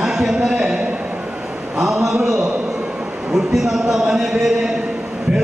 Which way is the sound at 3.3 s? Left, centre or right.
Centre.